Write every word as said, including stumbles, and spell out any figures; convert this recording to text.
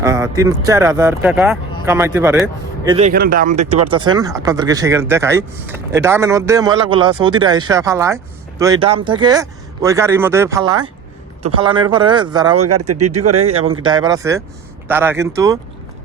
তিন চার হাজার টাকা কামাইতে পারে। এই যে এখানে ডাম দেখতে পারতেছেন, আপনাদেরকে সেখানে দেখাই। এই ডামের মধ্যে ময়লাগুলা সৌদিরা এসে ফালায়। তো এই ডাম থেকে ওই গাড়ির মধ্যে ফালায়। তো ফালানোর পরে যারা ওই গাড়িতে ডিউটি করে এবং ড্রাইভার আছে, তারা কিন্তু।